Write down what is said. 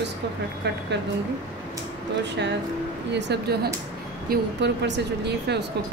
इसको कट कर दूँगी तो शायद ये सब जो है, ये ऊपर ऊपर से जो लीफ है उसको।